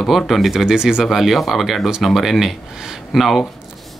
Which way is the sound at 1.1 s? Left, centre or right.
Centre.